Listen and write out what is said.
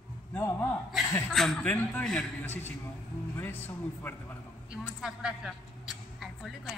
Nada más. Contento y nerviosísimo. Un beso muy fuerte para todos. Y muchas gracias al público.